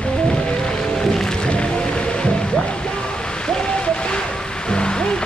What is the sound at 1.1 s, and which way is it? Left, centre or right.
Music, centre.